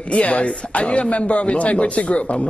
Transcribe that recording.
Yes. Are you a member of Integrity Group? I'm not.